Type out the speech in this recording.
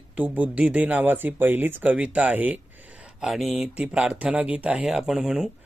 तू बुद्धी दे नावाची पहिलीच कविता आहे आणि ती प्रार्थना गीत आहे आपण म्हणू.